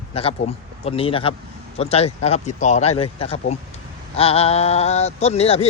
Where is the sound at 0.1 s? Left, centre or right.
Centre.